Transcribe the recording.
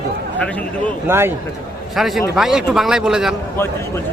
নাই। সাড়ে সিন্ধি। ভাই, একটু বাংলায় বলে যান। 35 বলছি।